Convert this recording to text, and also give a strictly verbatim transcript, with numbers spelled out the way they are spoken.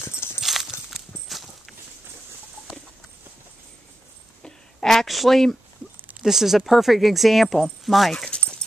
Actually, this is a perfect example. Mike.